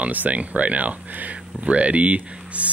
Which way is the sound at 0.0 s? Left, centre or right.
Right.